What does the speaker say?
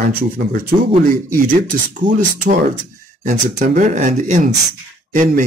هنشوف number 2، بيقول لي Egypt school start in September and ends in May.